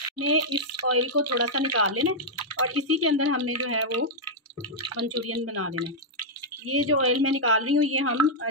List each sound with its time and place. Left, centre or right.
0.2 s speech: right